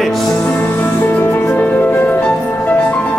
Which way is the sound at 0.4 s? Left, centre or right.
Left.